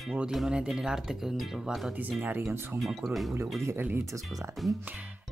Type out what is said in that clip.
Volevo dire, non è dei nail art che vado a disegnare io, insomma, quello che volevo dire all'inizio, scusatemi.